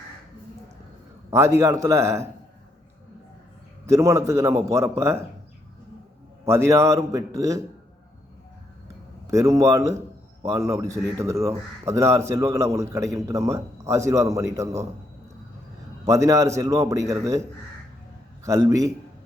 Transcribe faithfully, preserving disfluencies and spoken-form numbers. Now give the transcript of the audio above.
ஆதி காலத்தில் திருமணத்துக்கு நம்ம போகிறப்ப பதினாறும் பெற்று பெரும்பாலும் வாழணும் அப்படின்னு சொல்லிட்டு வந்திருக்கிறோம். பதினாறு செல்வங்கள் அவங்களுக்கு கிடைக்கணுன்ட்டு நம்ம ஆசீர்வாதம் பண்ணிட்டு வந்தோம். பதினாறு செல்வம் அப்படிங்கிறது கல்வி.